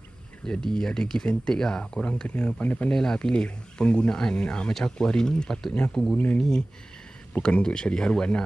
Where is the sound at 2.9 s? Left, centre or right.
Centre.